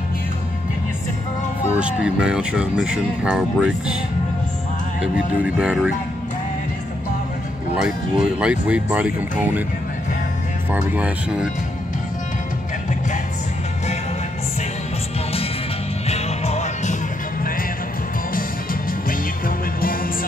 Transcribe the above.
4-speed manual transmission, power brakes, heavy duty battery, lightweight body component, fiberglass hood.